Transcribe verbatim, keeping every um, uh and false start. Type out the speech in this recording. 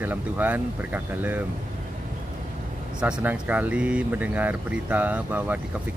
Dalam Tuhan, berkah dalem. Saya senang sekali mendengar berita bahwa di Kefik.